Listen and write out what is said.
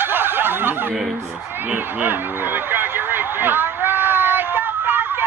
You're good at this. You're good. All right, go.